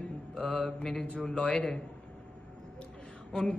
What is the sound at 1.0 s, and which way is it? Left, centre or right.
Speech, left.